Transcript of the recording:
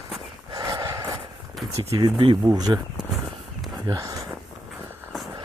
І тільки відбій був вже. Я.